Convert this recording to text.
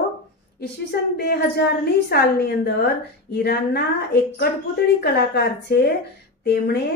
ઈસવીસન 2000ની સાલની અંદર ઈરાનના એક કઠપૂતળી કલાકાર છે, તેમણે.